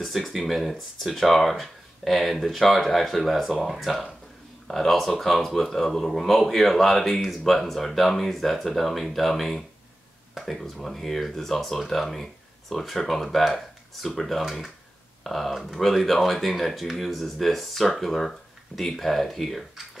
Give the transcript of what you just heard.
To 60 minutes to charge, and the charge actually lasts a long time. It also comes with a little remote here. A lot of these buttons are dummies. That's a dummy, dummy. I think it was one here. There's also a dummy. This little trick on the back, super dummy. Really, the only thing that you use is this circular D-pad here.